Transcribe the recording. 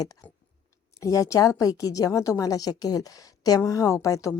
या चारपैकी जेव्हा तुम्हाला शक्य होईल तेव्हा हा उपाय तुम्हाला.